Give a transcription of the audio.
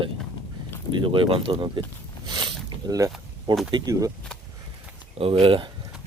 બીજો કોઈ વાંધો નથી. એટલે મોડું થઈ ગયું હવે.